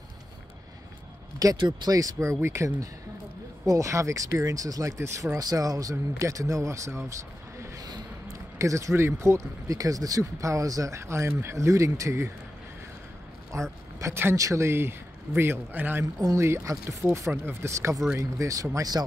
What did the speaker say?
Get to a place where we can all have experiences like this for ourselves and get to know ourselves. Because it's really important, because the superpowers that I'm alluding to are potentially real, and I'm only at the forefront of discovering this for myself.